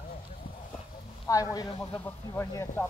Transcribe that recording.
Ajmo, idemo zabacivanje.